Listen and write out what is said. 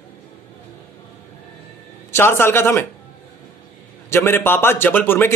4 साल का था मैं जब मेरे पापा जबलपुर में।